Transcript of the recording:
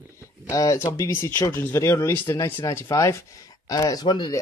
It's on BBC Children's Video, released in 1995. It's one of the